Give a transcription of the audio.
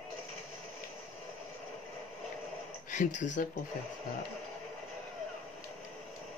Tout ça pour faire ça.